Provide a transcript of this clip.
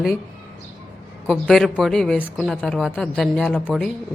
కొబ్బరి పొడి వేసుకున్న తర్వాత ధనియాల పొడి.